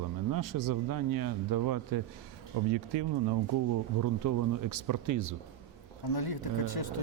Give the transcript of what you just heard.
Наше завдання давати об'єктивну науково обґрунтовану експертизу. Аналітика чисто.